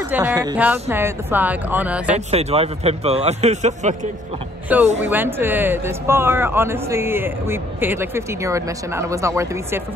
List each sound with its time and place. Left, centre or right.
0.1 s speech: centre
2.1 s a man's voice: right
4.7 s speech: centre